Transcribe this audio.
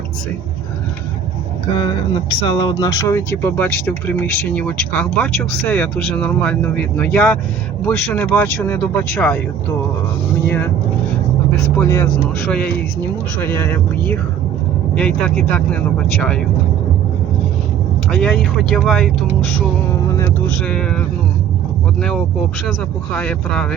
Це. Написала одна, що ви типу бачите в приміщенні в очках. Бачу все, я тут вже нормально видно. Я більше не бачу, не добачаю, то мені бесполезно, що я їх зніму, що я їх. Я і так, і так не добачаю. А я їх одягаю, тому що мене дуже, ну, одне око взагалі запухає праве.